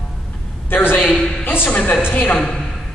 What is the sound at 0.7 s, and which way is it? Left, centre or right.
Speech, left.